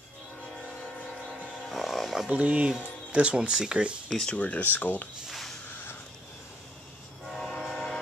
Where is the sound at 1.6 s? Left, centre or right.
Centre.